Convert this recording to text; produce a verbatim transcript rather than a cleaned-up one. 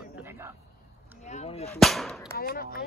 I wanna. I